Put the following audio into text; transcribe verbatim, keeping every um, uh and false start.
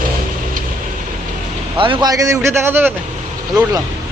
আমি কয়েক কেজি উঠে দেখা যাবে না, তাহলে উঠলাম।